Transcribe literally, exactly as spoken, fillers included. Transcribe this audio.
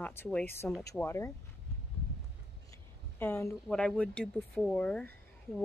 Not to waste so much water. And what I would do before.